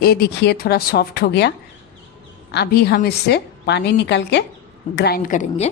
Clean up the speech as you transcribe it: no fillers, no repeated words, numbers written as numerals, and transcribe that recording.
ये देखिए थोड़ा सॉफ्ट हो गया। अभी हम इससे पानी निकाल के ग्राइंड करेंगे।